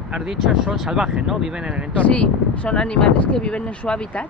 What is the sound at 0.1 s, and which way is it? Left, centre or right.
Speech, centre.